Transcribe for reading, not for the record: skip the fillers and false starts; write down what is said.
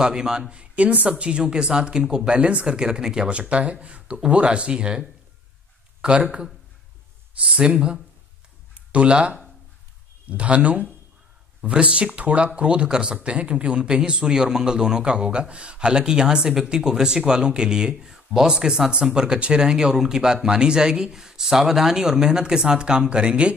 स्वाभिमान, इन सब चीजों के साथ किनको बैलेंस करके रखने की आवश्यकता है। तो वो राशि है कर्क, सिंह, तुला, धनु, वृश्चिक। थोड़ा क्रोध कर सकते हैं क्योंकि उन पे ही सूर्य और मंगल दोनों का होगा। हालांकि यहां से व्यक्ति को वृश्चिक वालों के लिए बॉस के साथ संपर्क अच्छे रहेंगे और उनकी बात मानी जाएगी। सावधानी और मेहनत के साथ काम करेंगे।